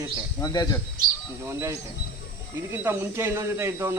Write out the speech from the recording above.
ಜೊತೆ. ಒಂದೇ ಜೊತೆ. ಇದು ಒಂದೇ ಜೊತೆ. ಇದಕ್ಕಿಂತ ಮುಂಚೆ ಇನ್ನೊಂದು ಜೊತೆ ಇದ್ದವನ್ನ.